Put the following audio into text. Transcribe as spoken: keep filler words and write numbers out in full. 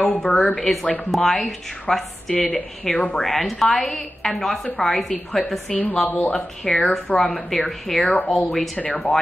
Verb is like my trusted hair brand. I am not surprised they put the same level of care from their hair all the way to their body.